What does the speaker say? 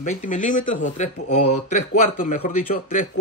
20 milímetros o 3 cuartos, mejor dicho, 3